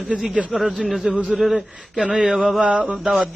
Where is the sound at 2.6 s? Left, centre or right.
Right.